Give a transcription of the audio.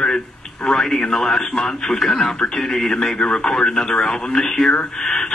Writing in the last month. We've got an opportunity to maybe record another album this year.